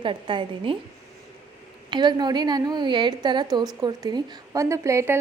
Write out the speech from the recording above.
ಕಟ್ತಾಯಿದ್ದೀನಿ. ಇವಾಗ ನೋಡಿ, ನಾನು ಎರಡು ಥರ ತೋರಿಸ್ಕೊಡ್ತೀನಿ. ಒಂದು ಪ್ಲೇಟಲ್ಲಿ.